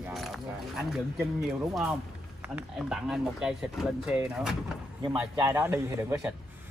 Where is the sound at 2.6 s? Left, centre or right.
Centre.